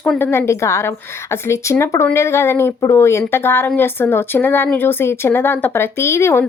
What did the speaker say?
ఉంటుందండి గారం. అసలు చిన్నప్పుడు ఉండేది కాదని ఇప్పుడు ఎంత గారం చేస్తుందో. చిన్నదాన్ని చూసి చిన్నదాంతో ప్రతీదీ.